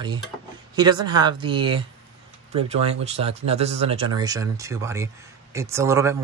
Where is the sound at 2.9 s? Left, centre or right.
Centre.